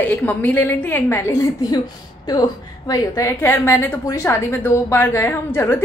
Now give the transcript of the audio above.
एक मम्मी ले लेती है, एक मैं ले लेती हूँ, तो वही होता है। खैर मैंने तो पूरी शादी में 2 बार गए हम, जरूरत।